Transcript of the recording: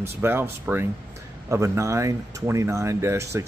Valve spring of a 929-6.